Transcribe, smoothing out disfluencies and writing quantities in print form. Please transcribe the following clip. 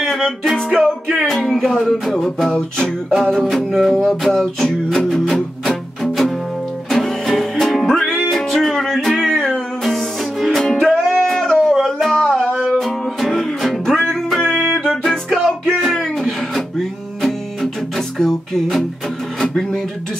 The Disco King. I don't know about you, I don't know about you. Bring to the years, dead or alive. Bring me the Disco King. Bring me the Disco King. Bring me the Disco.